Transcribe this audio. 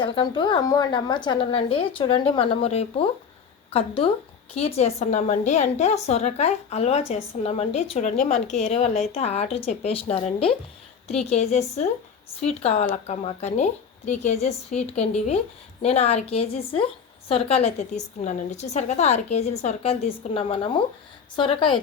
Welcome to Ammu and Amma channel అండి. చూడండి, మనము రేపు కద్దు కీర్ చేస్తున్నామండి. అంటే సొరకాయ హల్వా చేస్తున్నామండి. చూడండి, మనకి ఏరే వాళ్ళు అయితే order చెప్పేసినారండి. 3 kgs sweet కావాలక్క మాకని. 3 kgs sweet కండి ఇవి. నేను 6 కేజీస్ సొరకాయలు అయితే తీసుకున్నానండి. చూసారు కదా, 6 కేజీలు సొరకాయలు తీసుకున్నాం మనము. సొరకాయ.